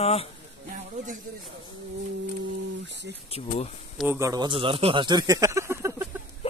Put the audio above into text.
के भयो? ओ गडबड छ झन् लास्ट।